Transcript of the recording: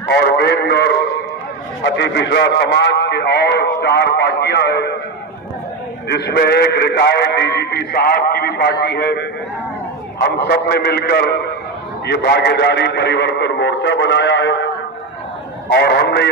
और बिंद और अति पिछड़ा समाज के और 4 पार्टियां हैं, जिसमें एक रिटायर्ड डीजीपी साहब की भी पार्टी है। हम सब ने मिलकर ये भागीदारी परिवर्तन मोर्चा बनाया है और हमने।